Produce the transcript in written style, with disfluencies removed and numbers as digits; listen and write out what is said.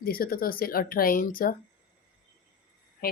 दिसतच असेल 18 इंच. हे.